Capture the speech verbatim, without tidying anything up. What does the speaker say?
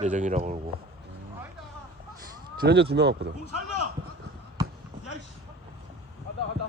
예정이라고 그러고. 지난주에 두 명 왔거든.